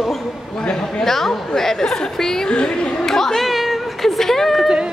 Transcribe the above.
Now we're at the Supreme Court. Kazam!